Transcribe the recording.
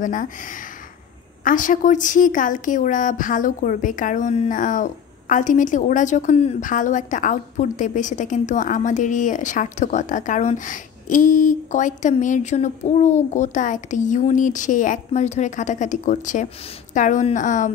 না। আশা করছি কালকে ওরা ভালো করবে, কারণ আলটিমেটলি ওরা যখন ভালো একটা আউটপুট দেবে সেটা কিন্তু আমাদেরই সার্থকতা। কারণ এই কয়েকটা মেয়ের জন্য পুরো গোটা একটা ইউনিট সেই এক মাস ধরে খাটাখাটি করছে। কারণ।